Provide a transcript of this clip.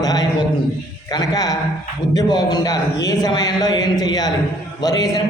అయిపోతుంది. కనుక బుద్ధి బాగుండాలి. ఏ సమయంలో ఏం చెయ్యాలి, వరేసిన.